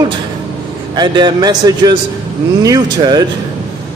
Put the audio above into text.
And their messages neutered.